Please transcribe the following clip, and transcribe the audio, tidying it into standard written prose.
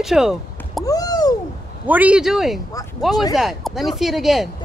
Rachel. Woo! What are you doing? What was that? Let me see it again.